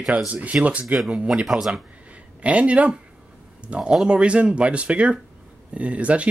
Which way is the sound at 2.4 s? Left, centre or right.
Centre.